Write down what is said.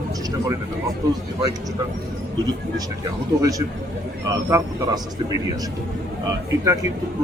চেষ্টা করেন, এটা ধস্তাধস্তি হয় কিছুটা, দুজন পুলিশ নাকি আহত হয়েছেন। তারপর তারা আস্তে আস্তে বেরিয়ে আসে। এটা কিন্তু।